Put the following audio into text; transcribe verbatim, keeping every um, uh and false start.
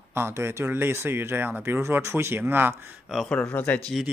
啊，对，就是类似于这样的，比如说出行啊，呃，或者说在基地。